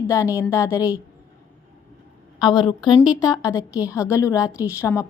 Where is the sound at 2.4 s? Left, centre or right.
Centre.